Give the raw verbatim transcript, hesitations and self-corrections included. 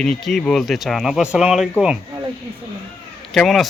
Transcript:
তিনি কি বলতে চান। আপা, আসসালামু আলাইকুম। ওয়ালাইকুম সালাম। কেমন আছেন?